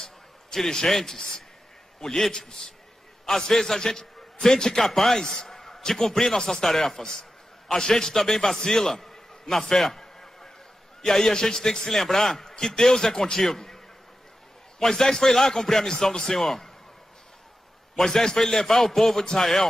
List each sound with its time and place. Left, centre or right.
0.6 s a man's voice: centre
14.8 s a man's voice: centre
17.9 s a man's voice: centre